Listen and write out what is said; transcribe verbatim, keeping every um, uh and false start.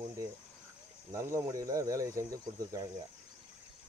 உண்டு நல்ல முறையில் வேலையை செஞ்சு கொடுத்துருக்காங்க.